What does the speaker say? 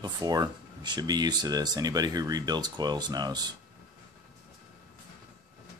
Before, you should be used to this. Anybody who rebuilds coils knows.